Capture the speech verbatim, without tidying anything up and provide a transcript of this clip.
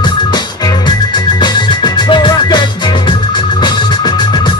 Go rock it.